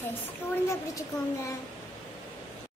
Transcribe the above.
சைஸ்க்கு உருண்டை பிடிச்சிக்கோங்க.